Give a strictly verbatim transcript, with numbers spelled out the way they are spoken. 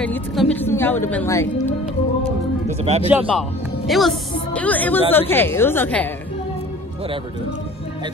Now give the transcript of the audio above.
And you took some pictures of me, I would have been like, Those are bad pictures? Jump off. It was, it was, it was okay. It was okay. Whatever, dude.